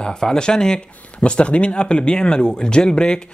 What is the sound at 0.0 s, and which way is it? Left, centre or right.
Speech, centre.